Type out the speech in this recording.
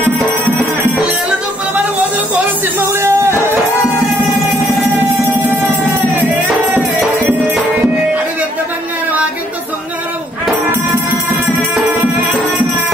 బంగారం ఆకింత శృంగారం.